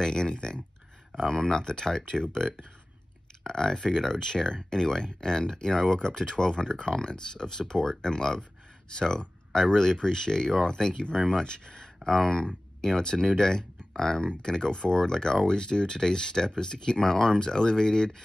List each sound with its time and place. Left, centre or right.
0.0 s speech: left